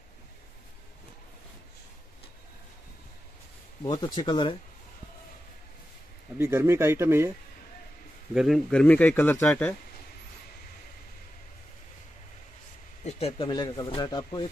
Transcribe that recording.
बहुत अच्छे कलर है। अभी गर्मी का आइटम है ये, गर्मी का ही कलर चार्ट है। इस टाइप का मिलेगा कलर चार्ट आपको। एक।